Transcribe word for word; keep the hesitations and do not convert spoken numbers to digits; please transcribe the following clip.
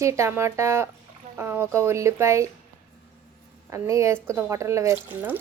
టమాటా, ఒక ఉల్లిపాయ అన్నీ వేసుకుందాం, వాటర్లో వేసుకుందాం.